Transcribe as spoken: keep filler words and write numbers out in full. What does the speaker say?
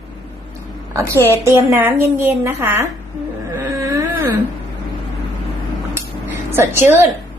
โอเค เตรียมน้ำเย็นๆนะคะอืมสดชื่น